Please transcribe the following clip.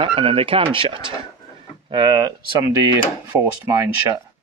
And then they can shut. Somebody forced mine shut.